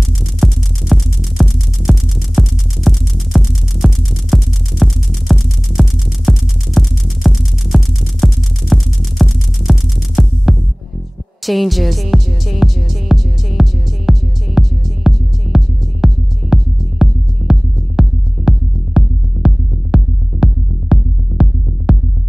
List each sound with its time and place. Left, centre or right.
0.4 s music: centre
1.9 s music: centre
3.3 s music: centre
3.8 s music: centre
11.4 s speech: centre
12.6 s music: centre
13.6 s music: centre